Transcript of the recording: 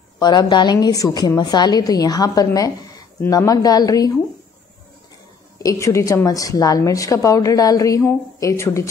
और अब डालेंगे सूखे मसाले। तो यहाँ पर मैं नमक डाल रही हूँ, 1 छोटी चम्मच लाल मिर्च का पाउडर डाल रही हूँ, 1 छोटी